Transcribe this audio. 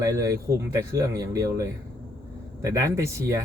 อะไรเลยคุมแต่เครื่องอย่างเดียวเลย แต่ด้านไปเชียร์